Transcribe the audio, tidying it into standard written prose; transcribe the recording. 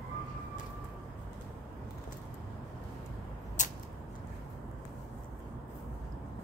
(no speech)